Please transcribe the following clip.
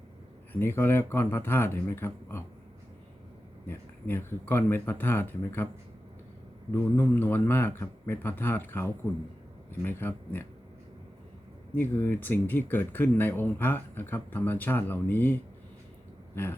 อันนี้เขาเรียกก้อนพระธาตุเห็นไหมครับออก เนี่ยคือก้อนเม็ดพระธาตุเห็นไหมครับ ดูนุ่มนวลมากครับ เม็ดพระธาตุขาวขุ่นเห็นไหมครับเนี่ย นี่คือสิ่งที่เกิดขึ้นในองค์พระนะครับ ธรรมชาติเหล่านี้ นะ